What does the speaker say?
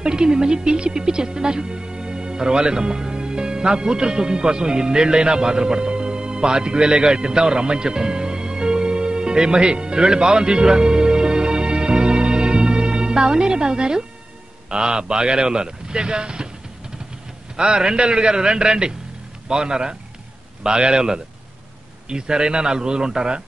ఇప్పటికీ మిమ్మల్ని పీల్చి పిప్పి చేస్తున్నారు. పర్వాలేదమ్మా, నా కూతురు సుఖం కోసం ఎన్నేళ్లైనా బాధలు పడతాం. 25,000 ఇద్దాం, రమ్మని చెప్పమ్మా. ఏ మహి, నువ్వు వెళ్ళి బావని తీసుకురా. బాగున్నారా బావగారు? బాగానే ఉన్నాను. అంతేగా. రండి అల్లుడు గారు, రండి రండి. బాగున్నారా? బాగానే ఉన్నాను. ఈసారైనా 4 రోజులు ఉంటారా?